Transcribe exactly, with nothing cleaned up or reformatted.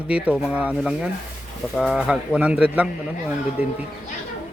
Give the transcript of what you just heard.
Dito, mga ano lang yan. Baka one hundred lang, ano, one hundred N T.